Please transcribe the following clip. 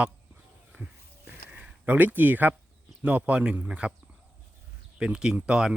ดอกลิ้นจี่ครับนพ1นะครับ เป็นกิ่งตอน